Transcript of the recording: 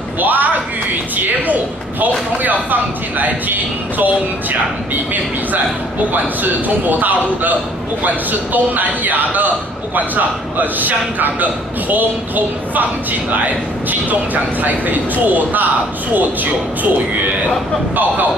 华语节目统统要放进来金钟奖里面比赛，不管是中国大陆的，不管是东南亚的，不管是香港的，通通放进来，金钟奖才可以做大、做久、做远。报告。